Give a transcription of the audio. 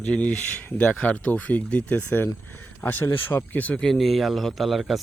জিনিস দেখার তৌফিক দিতেছেন। আসলে সব কিছুকে নিয়েই আল্লাহ তাআলার কাছে।